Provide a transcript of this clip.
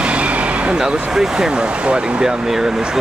Another speed camera fighting down there in this